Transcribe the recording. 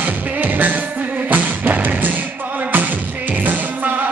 Been.